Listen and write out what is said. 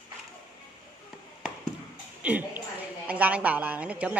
Anh Giang anh bảo là cái nước chấm.